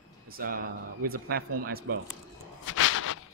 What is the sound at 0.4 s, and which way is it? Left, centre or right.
Speech, right.